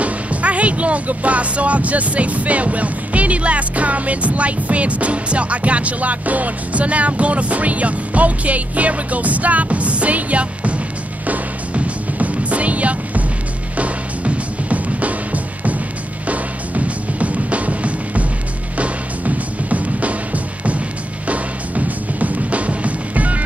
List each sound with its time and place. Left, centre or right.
0.0 s speech: right
11.2 s music: right